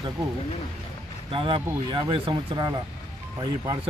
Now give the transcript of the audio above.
దాదాపు 50 సంవత్సరాల పై పాఠశాల.